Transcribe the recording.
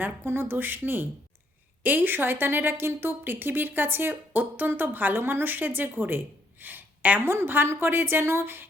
কোনো দোষ নেই। এই শয়তানেরা কিন্তু পৃথিবীর কাছে অত্যন্ত ভালো মানুষ সেজে ঘোরে, এমন ভান করে যেন।